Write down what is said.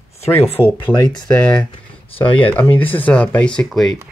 Three or four plates there. So yeah, I mean, this is basically